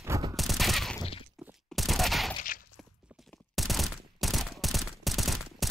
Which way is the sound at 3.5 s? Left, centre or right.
Centre.